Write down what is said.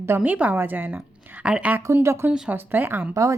একদমই পাওয়া যায় না। আর এখন যখন সস্তায় আম পাওয়া।